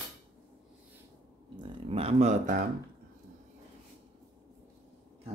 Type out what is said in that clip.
Đấy, mã M8.